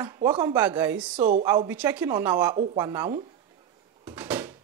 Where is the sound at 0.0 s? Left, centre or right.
Centre.